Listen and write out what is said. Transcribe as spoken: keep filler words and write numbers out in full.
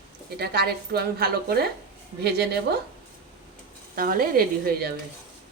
এটাকে আর একটু আমি ভালো করে ভেজে নেব, তাহলে রেডি হয়ে যাবে।